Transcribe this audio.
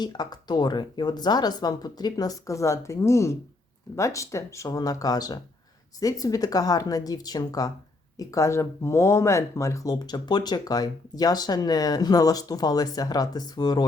Актори. І от зараз вам потрібно сказати "ні". Бачите, що вона каже? Сидить собі така гарна дівчинка і каже: "Moment mal, хлопче, почекай, я ще не налаштувалася грати свою роль".